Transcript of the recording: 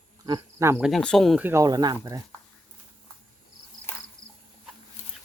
อ่ะน้ำก็ยังส่งคือเก่าละน้ำก็ได้